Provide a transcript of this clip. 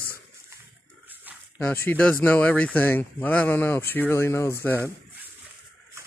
Now, she does know everything, but I don't know if she really knows that.